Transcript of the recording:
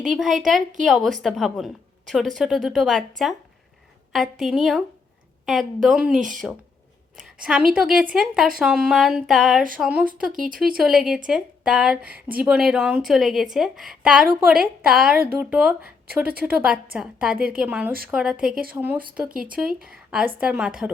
দিদিভাইটার কি অবস্থা ভাবুন, ছোট ছোট দুটো বাচ্চা আর তিনিও একদম নিঃস্ব। স্বামী তো গেছেন, তার সম্মান, তার সমস্ত কিছুই চলে গেছে, তার জীবনের রং চলে গেছে, তার উপরে তার দুটো ছোট ছোট বাচ্চা, তাদেরকে মানুষ করা থেকে সমস্ত কিছুই আজ তার মাথার।